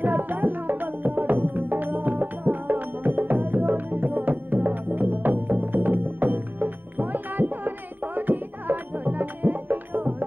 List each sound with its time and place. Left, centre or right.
0.0 s music: right